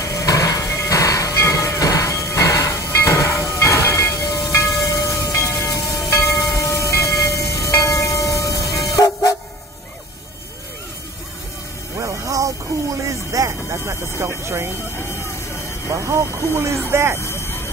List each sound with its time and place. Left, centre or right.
0.0 s hammer: left
0.7 s music: left
1.9 s train: left
8.9 s vehicle: left
12.0 s music: right
13.1 s vehicle: right
16.1 s vehicle: right
16.5 s a sound: right
17.2 s vehicle: left